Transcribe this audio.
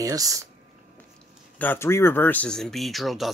Got 3 reverses in Beedrill,